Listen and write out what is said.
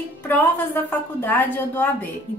Provas da faculdade ou do OAB.